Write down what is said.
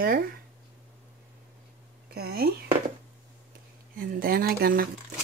Here. Okay, and then I'm gonna